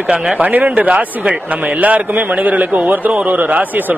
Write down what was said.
இருக்காங்க. 12 ராசிகள் நம்ம எல்லாருக்குமே மனிதர்களுக்கு ஒவ்வொருத்தரும் ஒரு ஒரு ராசியை சொல்றாங்க.